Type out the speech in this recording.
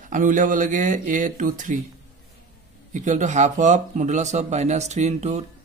আমি উলিয়াব লাগে a 2 3 equal to half of modulus of minus 3 into.